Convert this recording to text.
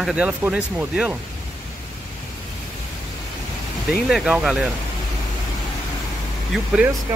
A marca dela ficou nesse modelo. Bem legal, galera. E o preço que